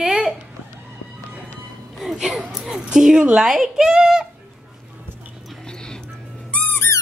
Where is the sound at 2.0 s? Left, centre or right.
Centre.